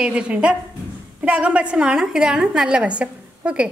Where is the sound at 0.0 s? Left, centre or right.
Centre.